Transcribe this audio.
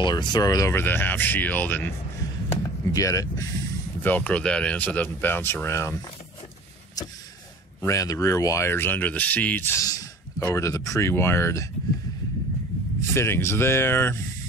Or throw it over the half shield and get it. Velcro that in so it doesn't bounce around. Ran the rear wires under the seats over to the pre-wired fittings there.